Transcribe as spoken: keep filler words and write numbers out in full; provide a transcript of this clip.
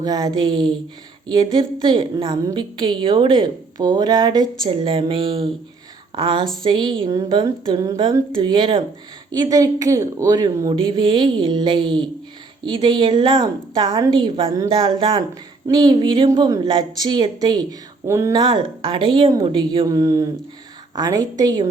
போகாதே. எதிர்த்து நம்பிக்கையோடு போராடு செல்லமே. ஆசை, இன்பம், துன்பம், துயரம் இதற்கு ஒரு முடிவே இல்லை. இதையெல்லாம் தாண்டி வந்தால்தான் நீ விரும்பும் லட்சியத்தை உன்னால் அடைய முடியும். அனைத்தையும்.